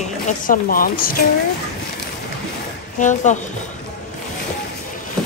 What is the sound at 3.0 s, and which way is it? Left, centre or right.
Speech, left.